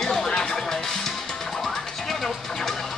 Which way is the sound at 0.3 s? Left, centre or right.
Centre.